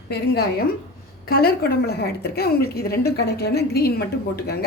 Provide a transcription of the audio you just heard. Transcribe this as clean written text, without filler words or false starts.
பெருங்காயம், கலர் குடமிளகாய் எடுத்திருக்கேன். உங்களுக்கு இது ரெண்டும் கிடைக்கலன்னா க்ரீன் மட்டும் போட்டுக்கோங்க.